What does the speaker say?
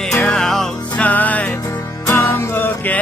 Outside, I'm looking.